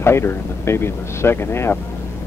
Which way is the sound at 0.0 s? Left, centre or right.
Left.